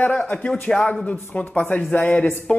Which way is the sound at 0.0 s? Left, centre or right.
Left.